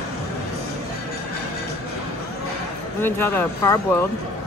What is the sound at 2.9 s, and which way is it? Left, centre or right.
Speech, centre.